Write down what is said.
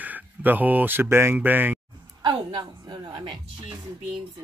The whole shebang bang. Oh, no, no, no. I meant cheese and beans.